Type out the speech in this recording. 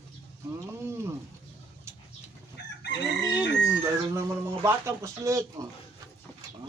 Dahil naman ng mga batang paslit.